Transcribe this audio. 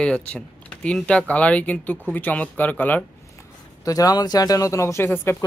যাচ্ছেন। তিনটা কালারই কিন্তু খুবই চমৎকার কালার। তো যারা আমাদের চ্যানেলটা নতুন, অবশ্যই সাবস্ক্রাইব।